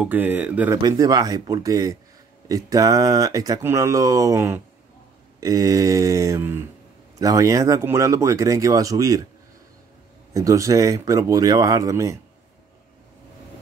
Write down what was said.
Que de repente baje porque está acumulando, las ballenas están acumulando porque creen que va a subir. Entonces, pero podría bajar también.